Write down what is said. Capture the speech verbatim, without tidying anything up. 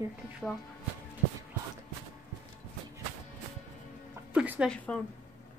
Here, take your vlog. Take your vlog. Freaking smash your phone.